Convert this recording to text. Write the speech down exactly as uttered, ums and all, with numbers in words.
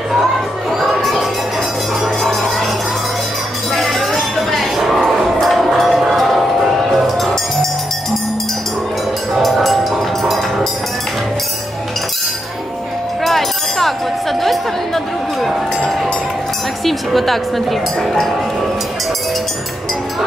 Правильно, вот так вот, с одной стороны на другую. Максимчик, вот так, смотри.